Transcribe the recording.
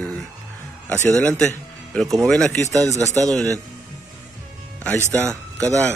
Hacia adelante. Pero como ven, aquí está desgastado, miren. Ahí está. Cada